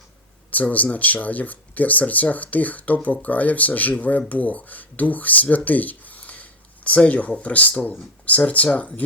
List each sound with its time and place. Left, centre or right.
0.5 s speech: left